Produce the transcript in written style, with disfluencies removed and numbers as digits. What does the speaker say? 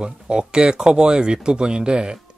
어깨 커버의 윗부분인데.